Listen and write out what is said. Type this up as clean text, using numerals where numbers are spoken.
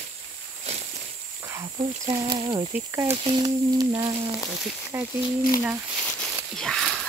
가보자. 어디까지 있나, 어디까지 있나. 이야.